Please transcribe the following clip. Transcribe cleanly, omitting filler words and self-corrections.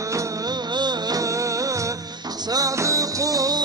Sadık.